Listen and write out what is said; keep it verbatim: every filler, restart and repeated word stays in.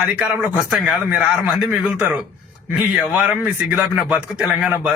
అధికారంలోకి వస్తాం కాదు, మీరు ఆరు మంది మిగులుతారు. మీ వ్యవహారం, మీ సిగ్గుదాపిన బతుకు తెలంగాణ.